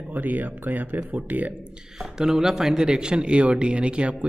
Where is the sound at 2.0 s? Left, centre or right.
Centre.